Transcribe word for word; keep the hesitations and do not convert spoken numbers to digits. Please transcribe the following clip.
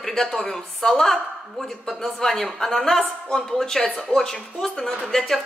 Приготовим салат, будет под названием ананас. Он получается очень вкусный, но это для тех,